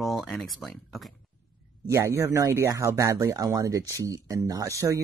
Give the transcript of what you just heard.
Roll and explain. Okay. Yeah, you have no idea how badly I wanted to cheat and not show you.